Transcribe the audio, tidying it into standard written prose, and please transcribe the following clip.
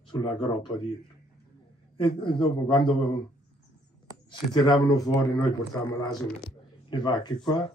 Sulla groppa dietro. E dopo quando si tiravano fuori noi portavamo l'asino, le vacche qua.